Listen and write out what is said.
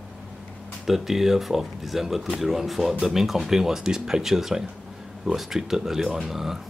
30th of December 2014. The main complaint was these patches, right? It was treated earlier on.